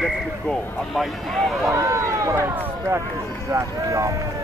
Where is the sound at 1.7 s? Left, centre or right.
Right.